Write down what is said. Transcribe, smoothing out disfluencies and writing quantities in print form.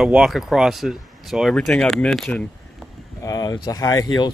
Walk across it. So everything I've mentioned, it's a high heel.